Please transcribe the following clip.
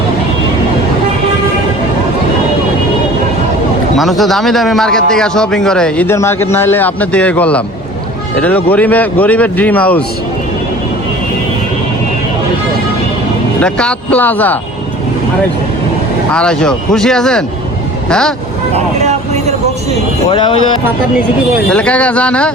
মানুষ তো দামি দামি মার্কেট থেকে শপিং করে, ঈদের মার্কেট না হলে আপনার থেকে করলাম। এটা হলো গরিবের ড্রিম হাউস। এটা কাত প্লাজা। 250। খুশি আছেন? হ্যাঁ, ওইটা ওই তাহলে কাকা যান। হ্যাঁ।